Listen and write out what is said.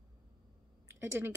I didn't